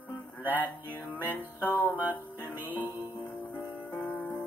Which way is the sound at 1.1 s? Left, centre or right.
Left.